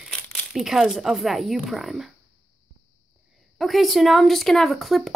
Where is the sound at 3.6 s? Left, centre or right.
Centre.